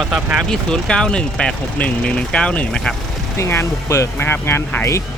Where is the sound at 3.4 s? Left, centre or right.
Left.